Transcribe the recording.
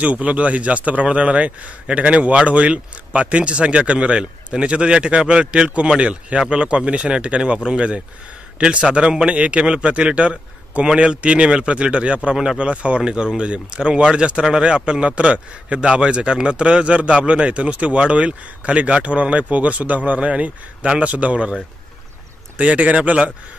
उपलब्धता ही जास्त प्रमाणात राहणार आहे. या ठिकाणी वाढ होईल, पातींची संख्या कमी राहील. तर निश्चितच या ठिकाणी आपल्याला टिल्ट कोमांडियल हे आपल्याला कॉम्बिनेशन या ठिकाणी वापरून घ्यायचं आहे. टिल्ट साधारणपणे 1 ml प्रति लिटर, कोमांडियल 3 ml प्रति लिटर याप्रमाणे आपल्याला फवारणी करून घ्यायची, कारण वाढ जास्त राहणार आहे. आपल्याला नत्र हे दाबायचं आहे, कारण नत्र जर दाबलं नाही तर नुसती वाढ होईल, खाली गाठ होणार नाही, पोगरसुद्धा होणार नाही आणि दांडासुद्धा होणार नाही. तर या ठिकाणी आपल्याला